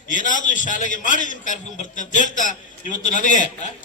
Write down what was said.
ಏನಾದ್ರೂ ಈ ಶಾಲೆಗೆ ಮಾಡಿ ನಿಮ್ ಕಾರ್ಯಕ್ರಮ ಬರ್ತೇನೆ ಅಂತ ಹೇಳ್ತಾ ಇವತ್ತು ನನಗೆ.